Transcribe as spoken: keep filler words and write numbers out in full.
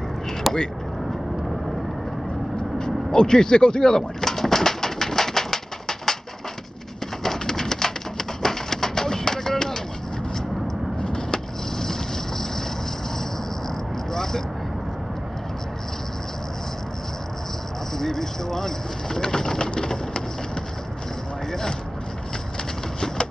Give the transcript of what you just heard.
Sweet. Oh, jeez, there goes the other one. Oh, shit, I got another one. Drop it. I believe he's still on there. See? Why, yeah.